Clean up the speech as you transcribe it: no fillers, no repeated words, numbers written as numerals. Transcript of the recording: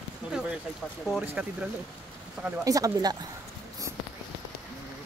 Riverside Pass yan. Forest Cathedral oh. Sa kaliwa. Ay, sa kabila.